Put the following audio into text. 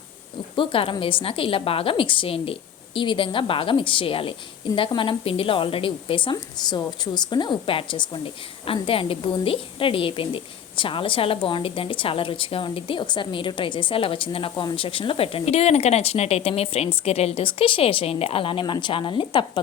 ఉప్పు కారం వేసినాక ఇలా బాగా మిక్స్ చేయండి. ఈ విధంగా బాగా మిక్స్ చేయాలి. ఇందాక మనం పిండిలో ఆల్రెడీ ఉప్పు వేసాం, సో చూసుకుని ఉప్పు యాడ్ చేసుకోండి. అంతే అండి, బూందీ రెడీ అయిపోయింది. చాలా చాలా బాగుండిద్దండి, చాలా రుచిగా ఉండిద్ది. ఒకసారి మీరు ట్రై చేసి ఎలా వచ్చిందో నా కామెంట్ సెక్షన్లో పెట్టండి. వీడియో కనుక నచ్చినట్టయితే మీ ఫ్రెండ్స్కి, రిలేటివ్స్కి షేర్ చేయండి. అలానే మన ఛానల్ని తప్పకుండా.